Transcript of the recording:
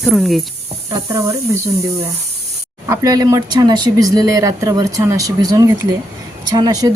करून घ्यायची. रात्रभर भिजून देऊया. आपल्याला मठ छान असे भिजलेले, रात्रभर छान असे भिजून घेतले, छान असे.